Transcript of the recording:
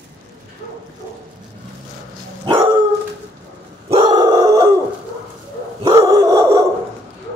(no speech)